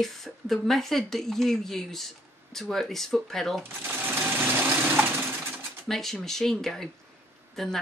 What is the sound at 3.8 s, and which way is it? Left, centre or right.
Sewing machine, right.